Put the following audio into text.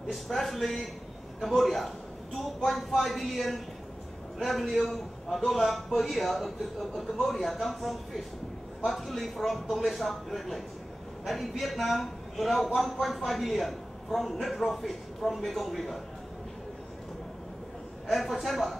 Especially Cambodia, 2.5 billion revenue dollar per year of Cambodia come from fish, particularly from Tonle Sap Great Lakes. And in Vietnam, around 1.5 billion from natural fish from Mekong River. And for example,